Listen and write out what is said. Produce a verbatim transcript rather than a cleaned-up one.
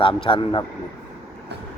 สามชั้นครับ